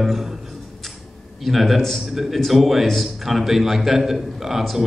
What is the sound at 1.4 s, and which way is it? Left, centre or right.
A man's voice, centre.